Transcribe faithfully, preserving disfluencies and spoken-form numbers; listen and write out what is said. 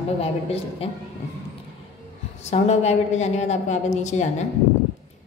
Of vibrate पे चलते हैं। Sound of vibrate पे जाने के बाद आपको यहाँ पे नीचे जाना है।